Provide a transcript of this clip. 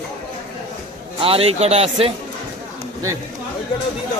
আর এই কটা আছে। দে।